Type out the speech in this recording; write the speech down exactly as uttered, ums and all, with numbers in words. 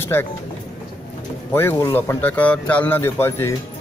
Act हो एक उरलो, पण ताका चालना दिवपाची.